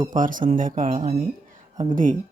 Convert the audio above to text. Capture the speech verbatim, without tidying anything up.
दुपार, संध्याकाळ आणि अगदी.